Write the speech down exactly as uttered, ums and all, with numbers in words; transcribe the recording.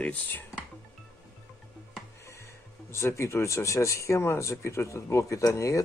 тридцать. Запитывается вся схема, запитывает этот блок питания.